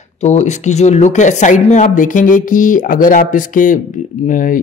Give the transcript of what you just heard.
तो इसकी जो लुक है, साइड में आप देखेंगे कि अगर आप इसके